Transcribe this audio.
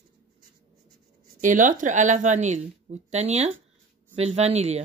Et l'autre à la vanille، والتانية بالفانيليا.